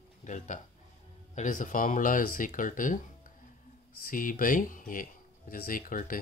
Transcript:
Delta. That is, the formula is equal to C by A, which is equal to.